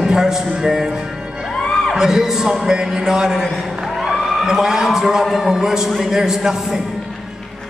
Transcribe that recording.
Parachute Band, the Hillsong Band United, and my arms are up and we're worshiping. There is nothing.